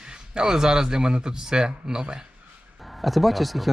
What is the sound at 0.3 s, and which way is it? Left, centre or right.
Speech, centre.